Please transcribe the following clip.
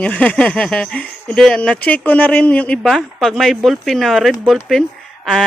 Hindi, na-check ko na rin yung iba. Pag may ballpen na red ballpen,